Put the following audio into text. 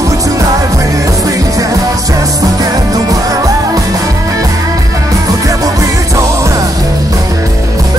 Would you lie with me and just forget the world? Forget what we told her.